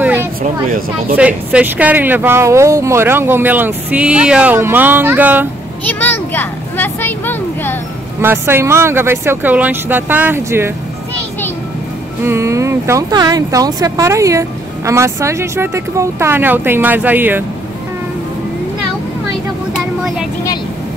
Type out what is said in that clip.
Framboesa, mandou bem. Vocês querem levar ou morango, ou melancia, ou manga? E manga. Maçã e manga. Maçã e manga vai ser o que? O lanche da tarde? Sim, sim. Então tá. Então separa aí. A maçã a gente vai ter que voltar, né? Ou tem mais aí? Não, mas eu vou dar uma olhadinha ali.